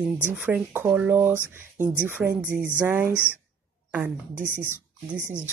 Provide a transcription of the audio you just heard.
In different colors, in different designs, and this is.